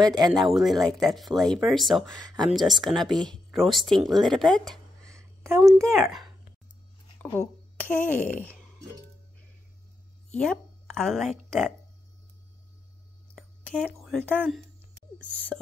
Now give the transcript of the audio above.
And I really like that flavor, so I'm just gonna be roasting a little bit down there. Okay. Yep, I like that. Okay, all done. So.